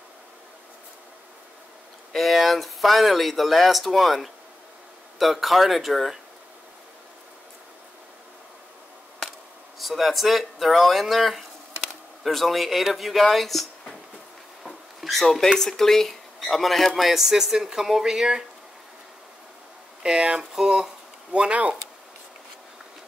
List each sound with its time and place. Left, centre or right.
2.1 s speech: centre
9.8 s speech: centre
14.6 s a sound: centre
15.6 s speech: centre
20.0 s speech: centre